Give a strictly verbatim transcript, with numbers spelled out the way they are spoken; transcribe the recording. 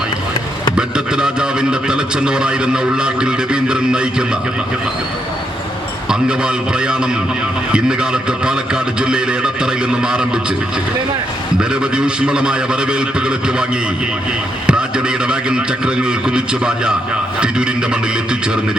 വെട്ടത്ത് രാജാവിന്റെ തലച്ചെന്നോറായിരുന്ന ഉള്ളാട്ടിൽ രവീന്ദ്രൻ നയിക്കുന്ന അങ്കവാൾ പ്രയാണം ഇന്ന് കാലത്ത് പാലക്കാട് ജില്ലയിലെ എടത്തറയിൽ നിന്നും ആരംഭിച്ച് നിരവധി ഊഷ്മളമായ വരവേൽപ്പുകൾ ഏറ്റുവാങ്ങി ട്രാജഡിയുടെ വാഗൻ ചക്രങ്ങൾ കുതിച്ചു പാഞ്ഞ തിരൂരിന്റെ മണ്ണിൽ എത്തിച്ചേർന്നിരിക്കുന്നു.